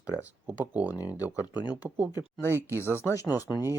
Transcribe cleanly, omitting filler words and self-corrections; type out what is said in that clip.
Упакований він йде в картонній упаковці, на якій зазначено основні.